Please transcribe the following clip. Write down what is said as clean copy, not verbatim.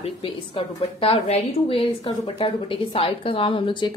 पे इसका दुपट्टा ready to where, इसका दुपट्टा, दुपट्टे की साइड का काम हम लोग चेक।